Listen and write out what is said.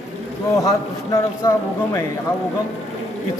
जो हा कृष्णाचा उगम आहे, हा उगम.